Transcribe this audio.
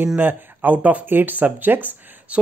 In out of 8 subjects. So